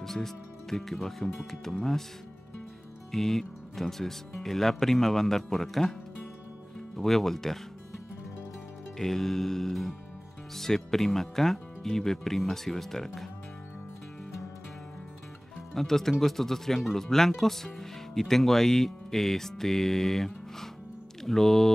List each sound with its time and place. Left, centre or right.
0.0 s speech: centre
3.1 s speech: centre
7.0 s speech: centre
8.9 s music: centre
10.5 s speech: centre
15.7 s speech: centre
21.2 s mantra: centre